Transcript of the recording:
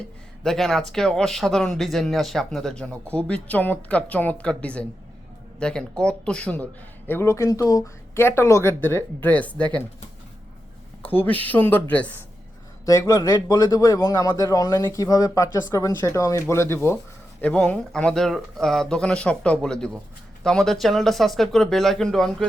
দেখেন আজকে অসাধারণ ডিজাইন নিয়ে আসি আপনাদের জন্য, খুবই চমৎকার চমৎকার ডিজাইন। দেখেন কত সুন্দর, এগুলো কিন্তু ক্যাটালগের ড্রেস। দেখেন খুবই সুন্দর ড্রেস। তো এগুলো রেট বলে দেবো এবং আমাদের অনলাইনে কিভাবে পারচেস করবেন সেটাও আমি বলে দিব এবং আমাদের দোকানের শপটাও বলে দিব। তো আমাদের চ্যানেলটা সাবস্ক্রাইব করে বেল আইকনটা অন করে।